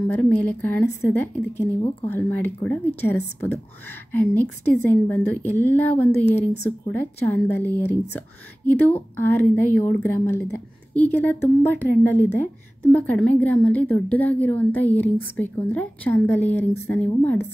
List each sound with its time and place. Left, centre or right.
0.1 s a woman's voice: centre